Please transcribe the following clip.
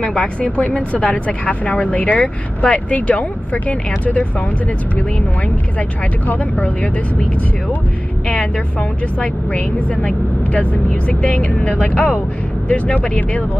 My waxing appointment so that it's like half an hour later, but they don't freaking answer their phones, and it's really annoying because I tried to call them earlier this week too, and their phone just like rings and like does the music thing, and they're like, oh, there's nobody available.